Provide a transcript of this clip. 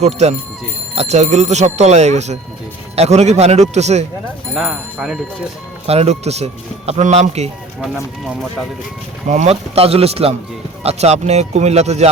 করতেন? জি। আচ্ছা, এগুলো তো সব তলায় গেছে। জি। এখনো কি পানি ঢুকতেছে? না, পানি ঢুকতেছে। পানি ঢুকতেছে। আপনার নাম কি? আমার নাম মোহাম্মদ তাজুল ইসলাম। মোহাম্মদ তাজুল ইসলাম। জি। আচ্ছা, আপনি কুমিল্লাতে যে